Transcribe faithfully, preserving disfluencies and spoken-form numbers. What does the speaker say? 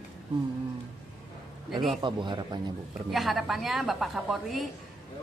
Hmm. Lalu apa Bu harapannya, Bu? Ya harapannya Bapak Kapolri.